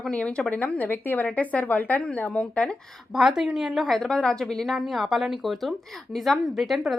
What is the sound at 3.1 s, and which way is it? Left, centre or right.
A woman's voice, centre.